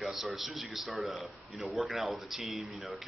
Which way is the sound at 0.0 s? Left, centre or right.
Centre.